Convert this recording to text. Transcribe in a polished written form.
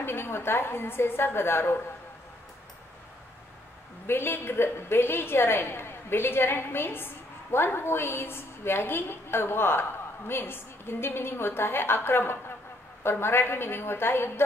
Meaning होता है हिंसेचा गदारोळ। Belligerent. Belligerent means one who is waging a war, means Hindi meaning होता है आक्रमक और मराठी मीनिंग होता है युद्ध।